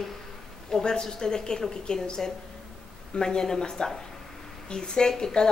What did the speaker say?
O verse ustedes qué es lo que quieren ser mañana más tarde. Y sé que cada